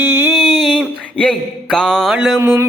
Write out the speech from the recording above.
எக்காலமும்.